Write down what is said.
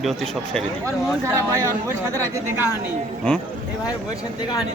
ভিডিওতে সব সেরে দিই। হুম।